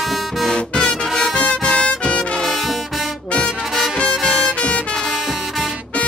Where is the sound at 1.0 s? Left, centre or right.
Centre.